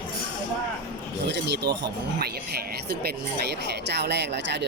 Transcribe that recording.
ก็จะมีตัวของไหมเย็บแผล ซึ่งเป็นไหมเย็บแผลเจ้าแรกและเจ้าเดียว